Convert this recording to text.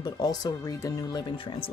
But also read the New Living Translation.